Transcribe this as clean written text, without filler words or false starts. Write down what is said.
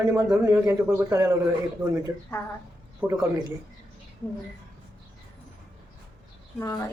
आणि मला धरून नेलं, त्यांच्याबरोबर चालायला लागलो 1-2 मिनटं. हा हा फोटो काढून घेतले. मग.